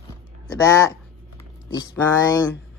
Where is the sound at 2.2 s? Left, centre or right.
Centre.